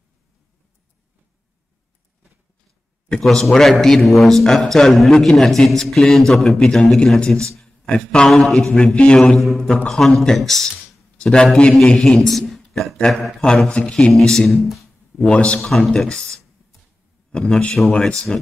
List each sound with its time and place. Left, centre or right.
3.1 s a man's voice: centre
9.8 s a man's voice: centre
15.2 s a man's voice: centre
15.6 s a man's voice: centre